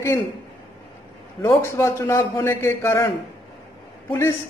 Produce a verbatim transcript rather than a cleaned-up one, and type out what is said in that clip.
लेकिन लोकसभा चुनाव होने के कारण पुलिस।